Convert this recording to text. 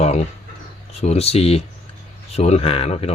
02 04 05เนาะพี่น้อง